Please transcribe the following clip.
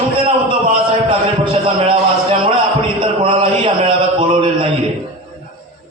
शिवसेना उद्धव बाळासाहेब ठाकरे पक्षाचा मेळावा असल्यामुळे आपण इतर कोणालाही या मेळाव्यात बोलवलेलं नाहीये.